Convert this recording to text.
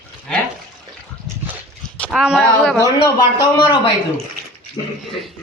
હે? આ મારા ભુવા. ફોન નો પાડતો મારો ભાઈ તું.